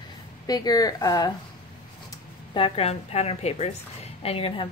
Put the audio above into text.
Bigger background pattern papers, and you're going to have